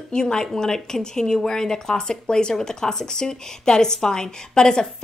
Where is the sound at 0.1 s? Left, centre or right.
Centre.